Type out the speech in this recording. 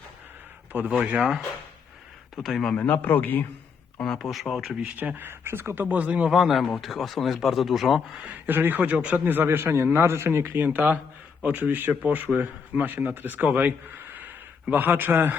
podwozia. Tutaj mamy na progi. Ona poszła oczywiście. Wszystko to było zdejmowane, bo tych osłon jest bardzo dużo. Jeżeli chodzi o przednie zawieszenie, na życzenie klienta oczywiście poszły w masie natryskowej. Wahacze.